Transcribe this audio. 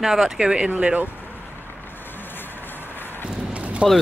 Now about to go in Lidl. Holly was